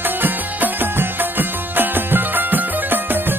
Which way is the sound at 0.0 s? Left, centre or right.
Right.